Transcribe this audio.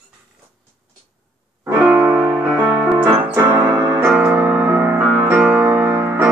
(no speech)